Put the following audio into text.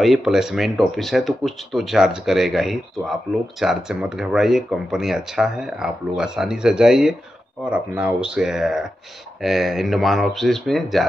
ये placement office है तो कुछ तो चार्ज करेगा ही, तो आप लोग चार्ज से मत घबराइए, कंपनी अच्छा है, आप लोग आसानी से जाइए और अपना उस अंडमान ऑफिस में जा।